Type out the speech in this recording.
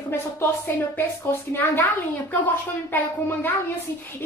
Começou a torcer meu pescoço que nem uma galinha, porque eu gosto quando me pega com uma galinha assim. E